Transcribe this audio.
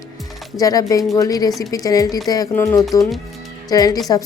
যারা Bengali recipe চ্যানেলটিতে এখনও নতুন, চ্যানেলটি।